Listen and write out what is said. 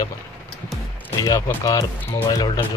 तो ये आपका car mobile holder जो।